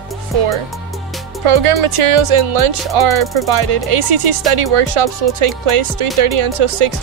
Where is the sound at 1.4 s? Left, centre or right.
Right.